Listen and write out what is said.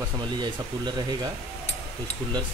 समझ लीजिए ऐसा पुलर रहेगा तो इस पुलर।